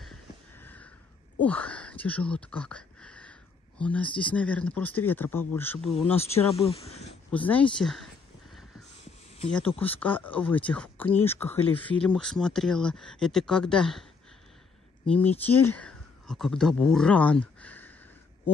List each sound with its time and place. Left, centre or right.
0.0 s a sound: centre
1.4 s speech: centre
6.5 s speech: centre
7.2 s speech: centre
9.8 s speech: centre
15.0 s speech: centre